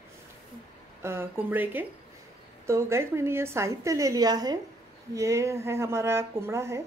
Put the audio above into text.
कुमड़े के। तो गाइस मैंने ये साहित्य ले लिया है। ये है हमारा कुमड़ा है।